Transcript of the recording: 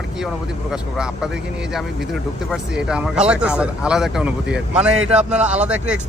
কি অনুভূতি প্রকাশ করবো আপনাদেরকে নিয়ে যে আমি ভিতরে ঢুকতে পারছি, এটা আমার কাছে একটা আলাদা একটা অনুভূতি আর কি। মানে এটা আপনার আলাদা একটা।